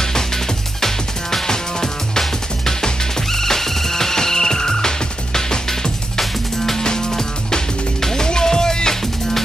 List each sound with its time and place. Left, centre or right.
0.7 s music: centre
6.8 s music: left